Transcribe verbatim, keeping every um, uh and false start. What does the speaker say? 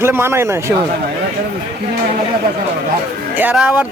মানায় না সেভাবে। এরা আবার।